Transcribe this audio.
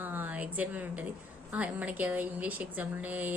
Excitement ఉంటుంది. మనకి English ఎగ్జామ్లోనే.